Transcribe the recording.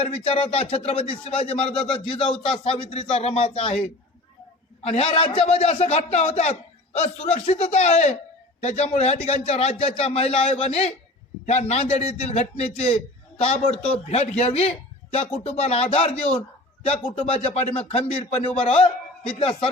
विचाराचा, छत्रपती शिवाजी महाराजाचा, जिजाऊचा, सावित्रीचा, रमाचा आहे. आणि ह्या राज्यामध्ये असं घटना होतात, असुरक्षितता आहे. त्याच्यामुळे ह्या ठिकाणच्या राज्याच्या महिला आयोगाने ह्या नांदेड येथील घटनेचे ताबडतोब भेट घ्यावी, त्या कुटुंबाला आधार देऊन त्या कुटुंबाच्या पाठीमागे खंबीरपणे उभं राहावं. तिथल्या.